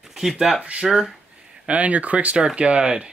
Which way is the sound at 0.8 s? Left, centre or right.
Centre.